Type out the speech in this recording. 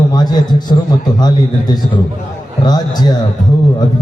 ಮಾಜಿ ಅಧ್ಯಕ್ಷರು ಮತ್ತು ಹಾಲಿ ನಿರ್ದೇಶಕರು, ರಾಜ್ಯ ಭೂ.